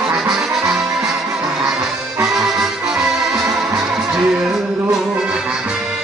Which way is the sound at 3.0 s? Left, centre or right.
Centre.